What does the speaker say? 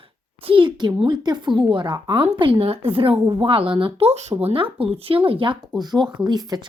Тільки мультифлора ампельна зреагувала на те, що вона отримала як ожог листячка.